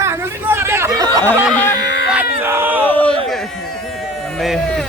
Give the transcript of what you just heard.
Okay.